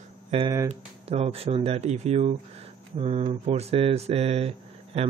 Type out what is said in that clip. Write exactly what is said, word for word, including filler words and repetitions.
Uh, the option that if you uh, purchase a.